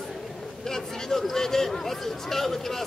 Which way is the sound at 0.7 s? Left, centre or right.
Centre.